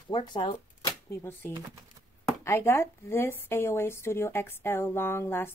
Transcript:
Works out. We will see. I got this AOA Studio XL Long Lasting.